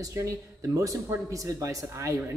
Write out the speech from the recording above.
Journey, the most important piece of advice that I or any